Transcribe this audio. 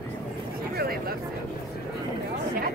She really loves it.